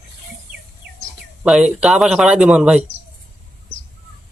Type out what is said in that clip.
ভাই, টাকা পয়সা পাঠাই দিমন ভাই।